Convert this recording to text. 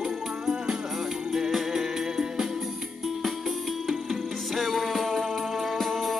세월.